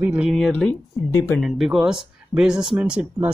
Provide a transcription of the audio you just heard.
Be linearly dependent, because basis means it must